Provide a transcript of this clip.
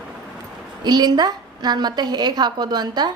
ಇಲ್ಲಿಂದ ನಾನು ಮತ್ತೆ ಹೇಗೆ ಹಾಕೋದು ಅಂತ.